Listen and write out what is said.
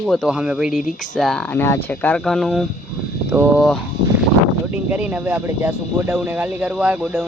તો અમે પડી રિક્ષા અને આ છે કારખાનું. તો લોડિંગ કરીને હવે આપણે જાશું ગોડાઉને ખાલી કરવા. ગોડાઉન.